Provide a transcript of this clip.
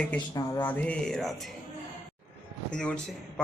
কৃষ্ণ, রাধে রাধে। এই যে উঠছে।